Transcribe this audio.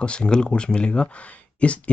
Single course मिलेगा। इस।